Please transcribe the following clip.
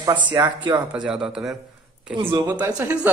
Passear aqui, ó, rapaziada, ó, tá vendo? Usou botar essa risada.